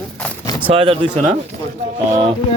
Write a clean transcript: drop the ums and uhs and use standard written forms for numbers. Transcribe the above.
6200 না? ও।